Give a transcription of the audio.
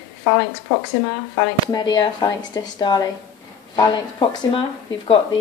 Phalanx proxima, phalanx media, phalanx distale. Phalanx proxima, we've got the